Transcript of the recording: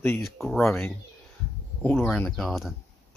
These growing all around the garden.